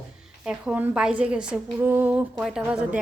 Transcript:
এখন বাইজে গেছে পুরো কয়টা বাজে।